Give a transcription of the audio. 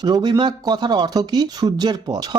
রবিমার্গ কথার অর্থ কি? সূর্যের পথ।